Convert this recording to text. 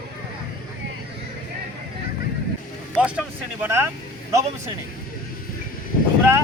অষ্টম শ্রেণী বনাম নবম শ্রেণী। তোমরা।